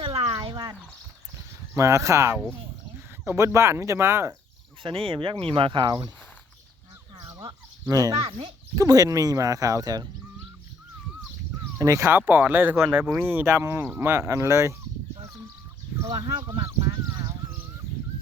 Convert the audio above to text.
หลายวัน หมาขาว เอาเบิดบ้านมีแต่หมาชะนี่ยักมีหมาขาวนี่ หมาขาวบ่ แม่น บ้านนี้ ก็บ่เห็นมีหมาขาวแถวนี้ อันนี้ขาวปอดเลยทุกคนเลยบ่มีดำมาอันเลย เพราะว่าเฮาก็มักหมาขาวเด้